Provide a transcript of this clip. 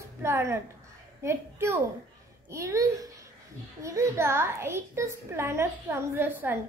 Planet Neptune. இது the eighth planet from the sun.